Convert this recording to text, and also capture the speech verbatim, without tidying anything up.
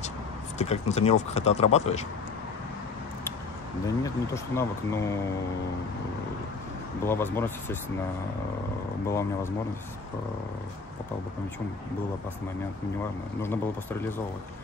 Ты как на тренировках это отрабатываешь? Да нет, не то что навык, но была возможность, естественно, была у меня возможность, попал бы по мячу, был опасный момент, но неважно, нужно было просто реализовывать.